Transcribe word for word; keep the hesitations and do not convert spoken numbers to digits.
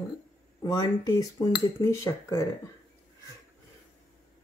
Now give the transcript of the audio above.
One teaspoon जितनी शक्कर है।